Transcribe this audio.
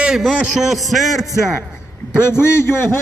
Вашого серця, бо ви його.